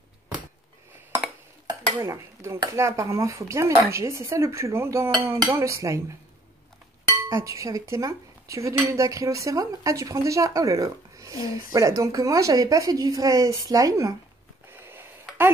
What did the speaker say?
Voilà, donc là apparemment il faut bien mélanger, c'est ça le plus long dans le slime. Ah, tu fais avec tes mains? Tu veux du d'acrylosérum? Ah, tu prends déjà? Oh là là. Voilà, donc moi j'avais pas fait du vrai slime.